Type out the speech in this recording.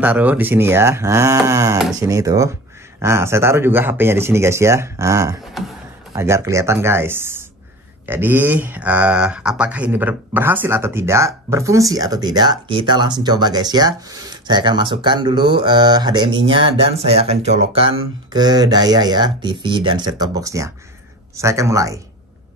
Taruh di sini ya. Nah, di sini itu. Nah, saya taruh juga HP-nya di sini guys ya. Nah, agar kelihatan guys. Jadi, apakah ini berhasil atau tidak, berfungsi atau tidak, kita langsung coba guys ya. Saya akan masukkan dulu HDMI-nya dan saya akan colokkan ke daya ya, TV dan set-top box-nya. Saya akan mulai.